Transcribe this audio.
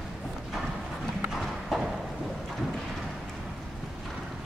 (no speech)